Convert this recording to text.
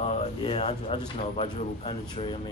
Yeah, I just know if I dribble penetrate, I mean.